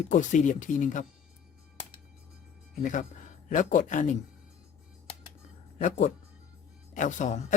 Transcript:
กดสี่เหลี่ยมทีหนึ่งครับ เห็นไหมครับ แล้วกด R1 แล้วกด L2